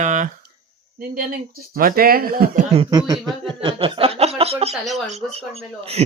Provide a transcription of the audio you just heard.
ನಿಂದೇನು? ಮತ್ತೆ? ಇವಾಗ ಸ್ನಾನ ಮಾಡ್ಕೊಂಡು ತಲೆ ಒಣಗಿಸ್ಕೊಂಡ್ಮೇಲೆ.